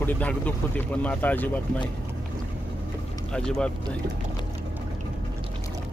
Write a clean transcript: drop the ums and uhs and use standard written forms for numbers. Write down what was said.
थोडी धाकधूक होती, पण आता अजिबात नाही, अजिबात नाही.